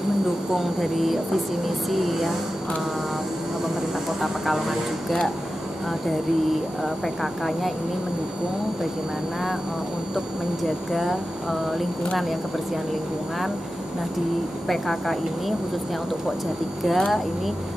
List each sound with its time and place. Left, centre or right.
0.5 s speech: centre
4.2 s speech: centre
10.1 s speech: centre
14.7 s speech: centre
16.8 s speech: centre